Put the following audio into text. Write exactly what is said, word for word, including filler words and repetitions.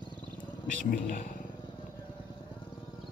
Bismillah.